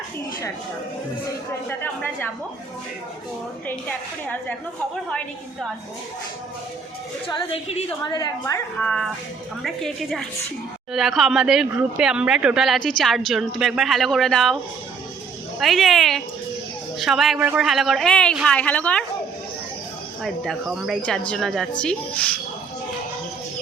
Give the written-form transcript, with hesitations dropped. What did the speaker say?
30 8টা। সেই ট্রেনটাতে আমরা যাব। তো ট্রেনটা এক্ষুনি আসবে, এখনও খবর হয়নি কিন্তু আসবো। তো চলো দেখিয়ে দিই তোমাদের একবার আমরা কে কে যাচ্ছি। তো দেখো আমাদের গ্রুপে আমরা টোটাল আছি চারজন। তুমি একবার হ্যালো করে দাও। এই যে সবাই একবার করে হ্যালো কর। এই ভাই হ্যালো কর। ওই দেখো আমরা এই চারজনা যাচ্ছি।